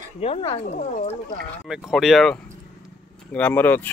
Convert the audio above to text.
ଆମେ ଖଡ଼ିଆଳ ଗ୍ରାମରେ ଅଛୁ।